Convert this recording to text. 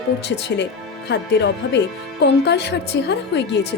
পড়ছে ছেলে। খাদ্যের অভাবে কঙ্কালসার চেহারা হয়ে গিয়েছে।